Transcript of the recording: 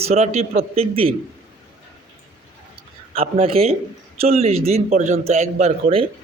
সূরাটি প্রত্যেক দিন আপনাকে 40 দিন পর্যন্ত একবার করে।